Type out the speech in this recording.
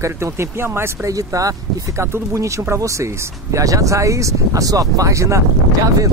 Quero ter um tempinho a mais para editar e ficar tudo bonitinho para vocês. Viajados Raiz, a sua página de aventura.